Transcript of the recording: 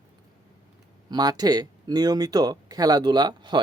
মাঠে নিয়মিত খেলাধুলা হয়।